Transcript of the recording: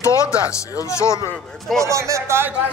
Todas! Eu sou. Todas. Falou a metade.